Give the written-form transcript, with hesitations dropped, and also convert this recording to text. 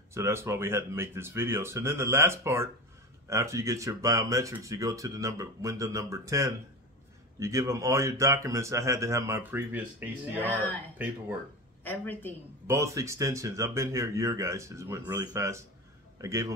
So that's why we had to make this video. So then the last part, after you get your biometrics, you go to the window number 10. You give them all your documents. I had to have my previous ACR paperwork. Everything. Both extensions. I've been here a year, guys. It went really fast. I gave them